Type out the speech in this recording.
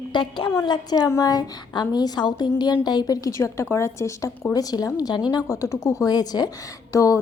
এটা কেমন লাগছে আমার? আমি সাউথ ইন্ডিয়ান টাইপের কিছু একটা করার চেষ্টা করেছিলাম, জানি না কতটুকু হয়েছে। তো।